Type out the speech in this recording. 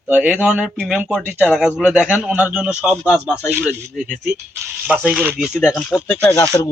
তো এই ধরনের প্রিমিয়াম কোয়ালিটির চারা গাছগুলো দেখেন, ওনার জন্য সব গাছ বাছাই করে রেখেছি, বাছাই করে দিয়েছি। দেখেন প্রত্যেকটা গাছের।